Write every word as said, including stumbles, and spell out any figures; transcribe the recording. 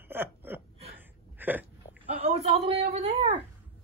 Uh oh, it's all the way over there.